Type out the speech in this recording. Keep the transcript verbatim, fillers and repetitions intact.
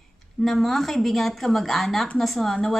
Na mga kaibigan at kamag-anak na sa nawala.